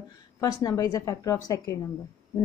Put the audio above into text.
First number is a factor of second number.